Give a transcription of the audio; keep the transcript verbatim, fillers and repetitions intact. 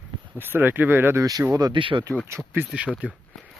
Sürekli böyle dövüşüyor. O da diş atıyor. Çok pis diş atıyor.